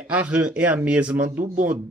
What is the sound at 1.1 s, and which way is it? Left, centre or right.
Speech, right.